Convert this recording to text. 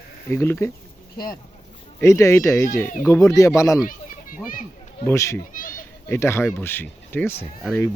এগুলোকে এইটা এই যে গোবর দিয়ে বানান ভসি, এটা হয় ভসি, ঠিক আছে। আর এই।